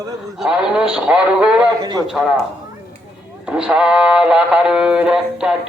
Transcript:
হয়নি স্বর্গরাজ্য ছাড়া। বিশাল আকারের একটা।